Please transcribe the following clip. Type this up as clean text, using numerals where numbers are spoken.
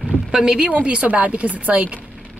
But maybe it won't be so bad because it's like